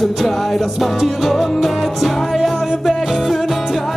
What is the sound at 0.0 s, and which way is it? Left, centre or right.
Music, centre.